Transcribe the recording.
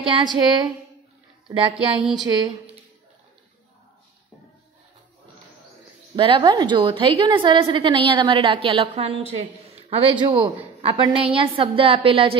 ક્યાં છે? તો ડાકિયા અહીં છે, બરાબર? જુઓ, થઈ ગયું ને સરસ રીતે? અહીંયા તમારે ડાકિયા લખવાનું છે. હવે જુઓ, આપણને અહીંયા શબ્દ આપેલા છે.